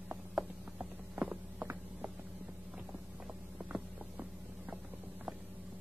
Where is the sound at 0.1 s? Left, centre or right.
Right.